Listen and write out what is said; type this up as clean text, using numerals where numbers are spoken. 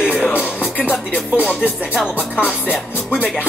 Conducted and formed, this is a hell of a concept. We make it.